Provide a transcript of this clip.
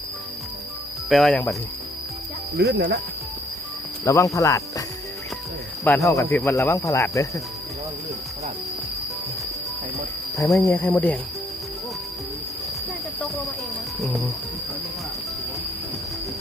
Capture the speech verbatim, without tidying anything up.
แปลว่าอย่างบัดนี้ ลื่นเนี่ยนะ ระวังพลาด บ้านเฮากันที่มันระวังพลาดเด้อ ระวังลื่นพลาดไข่มด ไข่ไม่แง่ไข่มดแดง น่าจะตกลงมาเองมั้ง อืม เขาเรียกว่าหัว